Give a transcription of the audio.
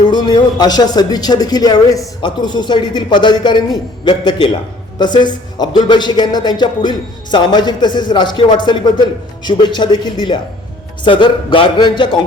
निवडून येऊन अशा सदिच्छा देखील यावेळेस अतुर सोसायटीतील पदाधिकाऱ्यांनी व्यक्त केला. तसेच अब्दुलभाई शेख यांना त्यांच्या पुढील सामाजिक तसेच राजकीय वाटचालीबद्दल शुभेच्छा देखील दिल्या. सदर गार्डनच्या.